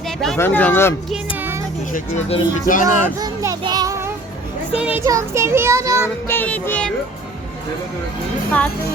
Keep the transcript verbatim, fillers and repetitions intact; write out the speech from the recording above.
Efendim canım. Günü. Teşekkür ederim bir tanem. Doğdun dede. Seni çok seviyorum dedeciğim. Fatih.